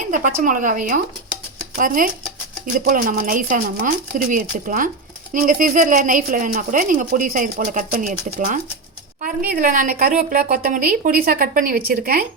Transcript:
இந்த பச்சை மிளகாவையும் பாருங்கள், இது போல் நம்ம நைஸாக நம்ம துருவி எடுத்துக்கலாம். நீங்கள் சிசரில் நைஃப்பில் வேணால் கூட நீங்கள் பொடிசாக இது போல் கட் பண்ணி எடுத்துக்கலாம். பாருங்கள், இதில் நான் கருவேப்பிலை கொத்தமல்லி பொடிசாக கட் பண்ணி வச்சுருக்கேன்.